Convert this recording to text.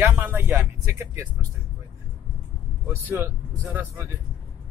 Яма на ямі. Це капець просто какой-то. Ось все, зараз вроде.